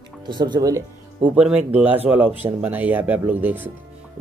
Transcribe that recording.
तो सबसे पहले ऊपर में एक ग्लास वाला ऑप्शन बना है, यहाँ पे आप लोग देख सकते हैं।